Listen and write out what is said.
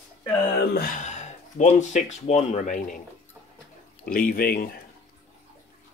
161 remaining, leaving.